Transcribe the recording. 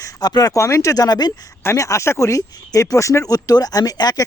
আপনারা কমেন্টে জানাবেন। আমি আশা করি এই প্রশ্নের উত্তর আমি এক এক।